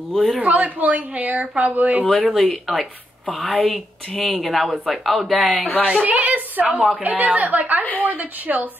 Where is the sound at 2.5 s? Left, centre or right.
Centre.